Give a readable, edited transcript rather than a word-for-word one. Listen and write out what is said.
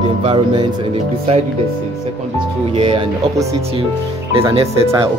The environment, and then beside you there's a secondary school here, and opposite you there's an health center.